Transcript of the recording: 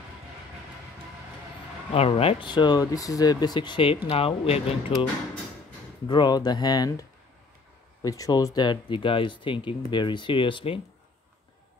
Alright, so this is a basic shape. Now we are going to draw the hand, which shows that the guy is thinking very seriously.